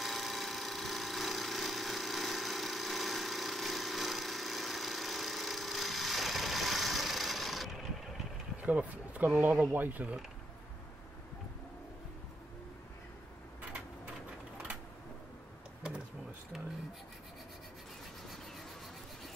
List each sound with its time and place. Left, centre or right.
0.0 s engine: centre
8.6 s speech: right